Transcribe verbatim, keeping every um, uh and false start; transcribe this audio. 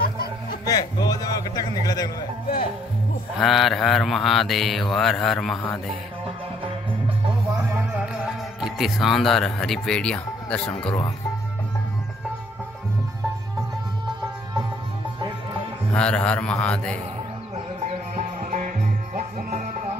हर हर महादेव, हर हर महादेव। कितनी शानदार हरी पेड़ियां, दर्शन करो आप। हर हर महादेव।